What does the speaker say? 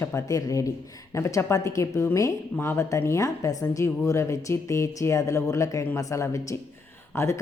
Chapati ready. நம்ம சப்பாத்திக்கு எப்பவுமே மாவை தனியாக பிசைஞ்சி ஊற வச்சு தேய்ச்சி அதில் உருளைக்கிழங்கு மசாலா வச்சு அதுக்கு.